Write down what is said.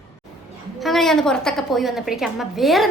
അങ്ങനെ ഞാൻ പുറത്തൊക്കെ പോയി വന്നപ്പോഴേക്കും അമ്മ വേറെ.